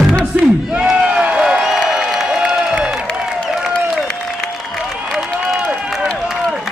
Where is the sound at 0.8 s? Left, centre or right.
Centre.